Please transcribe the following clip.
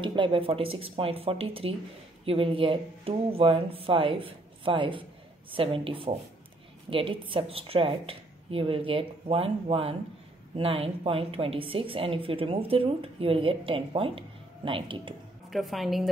Multiply by 46.43, you will get 215574. Get it subtract, you will get 119.26, and if you remove the root, you will get 10.92. After finding the